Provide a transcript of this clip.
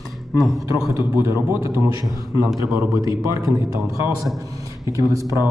Ну, трохи тут буде роботи, тому що нам треба робити і паркінг, і таунхауси, які будуть справа.